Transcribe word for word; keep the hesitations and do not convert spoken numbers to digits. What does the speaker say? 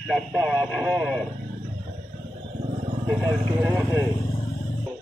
The power four किसान की ओर से।